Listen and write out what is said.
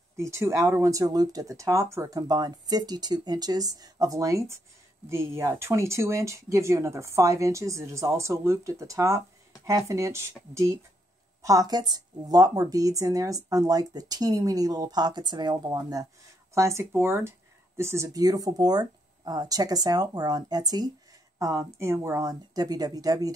The two outer ones are looped at the top for a combined 52 inches of length. The 22 inch gives you another 5 inches. It is also looped at the top. Half an inch deep pockets, a lot more beads in there, unlike the teeny weeny little pockets available on the plastic board. This is a beautiful board. Check us out. We're on Etsy, and we're on www.